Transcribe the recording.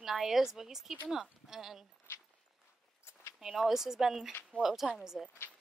Nye is, but he's keeping up. And, you know, this has been, what time is it?